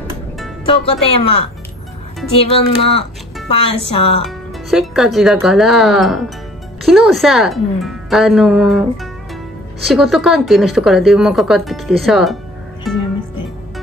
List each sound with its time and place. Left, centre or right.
0.7 s speech: centre
2.5 s speech: centre
4.2 s a woman's voice: centre
12.9 s music: centre